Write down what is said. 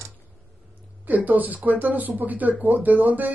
Entonces, cuéntanos un poquito de dónde